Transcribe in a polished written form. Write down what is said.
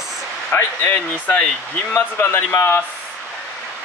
はい、2歳銀松葉になります。